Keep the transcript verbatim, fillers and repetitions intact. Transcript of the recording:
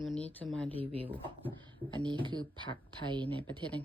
วันนี้จะมารีวิว อันนี้คือผักไทยในประเทศอัง